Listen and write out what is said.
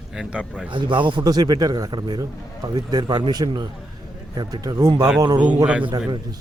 Enterprise. అది బాబా photos పెట్టారు కదా అక్కడ మీరు, with their permission kept room. బాబా ఉన్న రూమ్ కూడా మీరు డెకరేట్.